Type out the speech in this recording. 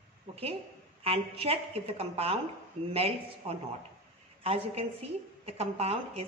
Okay, and check if the compound melts or not. As you can see, the compound is